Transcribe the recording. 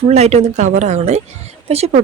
ഫുള്ളായിട്ടൊന്ന് കവറാകണേ. പക്ഷേ.